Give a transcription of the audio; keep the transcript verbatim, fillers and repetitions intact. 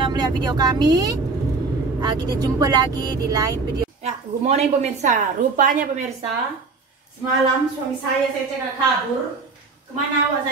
Melihat video kami. Uh, kita jumpa lagi di lain video. Ya, good morning pemirsa. Rupanya pemirsa, semalam suami saya saya cakap kabur. Kemana awak?